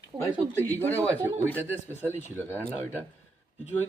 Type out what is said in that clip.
প্রায় প্রত্যেক এই ঘরেও আছে, ওইটাতে স্পেশালি ছিল, কেননা ওইটা কিছু।